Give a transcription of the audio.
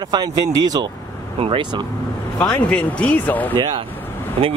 To find Vin Diesel and race him. Find Vin Diesel? Yeah. I think